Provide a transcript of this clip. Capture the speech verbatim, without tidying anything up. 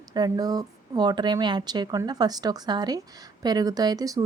రెండు వాటర్ ఏమి యాడ్ చేయకుండా ఫస్ట్ ఒకసారి పెరుగుతో అయితే.